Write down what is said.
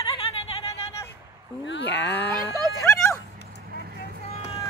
Oh, yeah. Go tunnel!